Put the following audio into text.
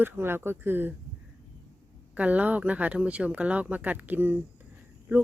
ของเราก็คือ กระรอกนะคะท่านผู้ชมกระรอกมากัดกิน ลูก